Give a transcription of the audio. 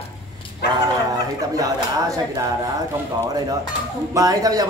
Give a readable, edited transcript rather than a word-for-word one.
Và hiện tại bây giờ đã Sơn Kỳ Đà đã không còn ở đây nữa. Và hiện tại bây giờ.